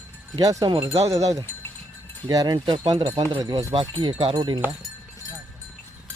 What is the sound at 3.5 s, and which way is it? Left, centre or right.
Speech, right.